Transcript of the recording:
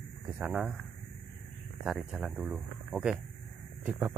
Di sana cari jalan dulu. Oke, di babak.